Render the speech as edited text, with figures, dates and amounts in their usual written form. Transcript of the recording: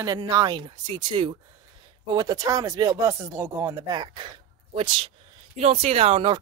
9 C2, but with the Thomas Built Buses logo on the back, which you don't see that on North.